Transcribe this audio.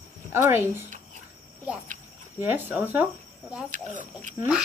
Orange. Yes. Yes, also? Yes, everything. Hmm?